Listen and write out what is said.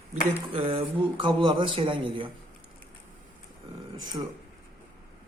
Bir de bu kablolar da şeyden geliyor. Şu.